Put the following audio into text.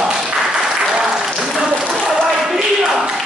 Una motore vai via!